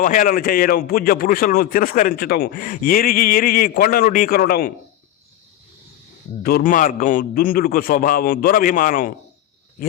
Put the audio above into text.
అవహేళన చేయడం, పూజ్య పురుషులను తిరస్కరించటం, ఎరిగి ఎరిగి కొండను ఢీకొనడం దుర్మార్గం, దుందుడుకు స్వభావం, దురభిమానం.